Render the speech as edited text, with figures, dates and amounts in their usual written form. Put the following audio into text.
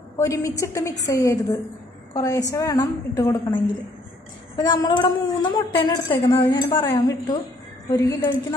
ഒരുമിച്ചിട്ട് mix ചെയ്യരുത്, കുറേശ്ശെ വേണം ഇട്ട് കൊടുക്കണമെങ്കിൽ. അപ്പോൾ നമ്മളിവിടെ 3 മുട്ടയാണ് എടുത്തേക്കുന്നത്, അത് ഞാൻ പറയാൻ വിട്ടു. 1 കിലോയ്ക്ക്.